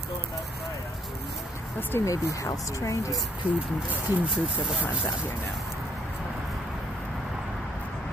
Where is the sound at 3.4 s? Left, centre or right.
Centre.